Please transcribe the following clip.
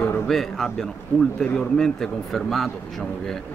Europee abbiano ulteriormente confermato, diciamo, che